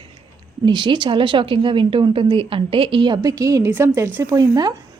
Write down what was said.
నిషి చాలా షాకింగ్గా వింటూ ఉంటుంది. అంటే ఈ అబ్బికి నిజం తెలిసిపోయిందా?